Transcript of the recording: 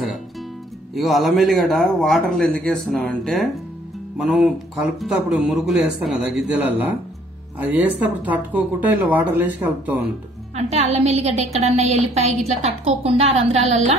ఇగో అల్లం ఎల్లిగడ్డ వాటర్లో ఎందుకు వేస్తున్నాం అంటే మనం కలుపుతప్పుడు మురుకులు వేస్తాం కదా గిద్దెలల్లా, అది వేస్తప్పుడు తట్టుకోకుండా ఇలా వాటర్లు వేసి కలుపుతాం అన్నట్టు. అంటే అల్లం ఎల్లిగడ్డ ఎక్కడన్నా ఎల్లిపాయ ఇట్లా తట్టుకోకుండా ఆ రంధ్రాలల్లా.